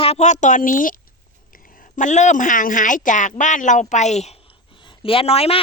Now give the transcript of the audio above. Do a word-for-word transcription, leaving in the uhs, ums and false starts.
เพราะตอนนี้ มันเริ่มห่างหายจากบ้านเราไป เหลือน้อยมาก